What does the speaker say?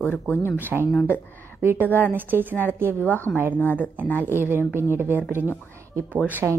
ഒരു കുഞ്ഞും ഷൈനുണ്ട്. വീട്ടുകാർ നിശ്ചയിച്ച് നടത്തിയ വിവാഹമായിരുന്നു അത്. എന്നാൽ ഇരുവരും പിന്നീട് വേർപിരിഞ്ഞു. ഇപ്പോൾ ഷൈൻ.